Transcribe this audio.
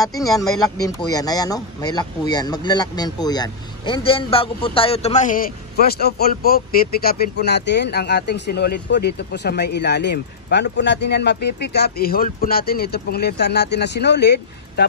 Natin yan, may lock din po yan. Ayan o, may lock po yan. Magla-lock din po yan. And then, bago po tayo tumahi, first of all po, pipick upin po natin ang ating sinulid po dito po sa may ilalim. Paano po natin yan mapipick up? I-hold po natin ito pong left hand natin na sinulid.